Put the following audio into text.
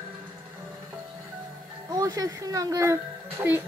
Also, soon I'm gonna be.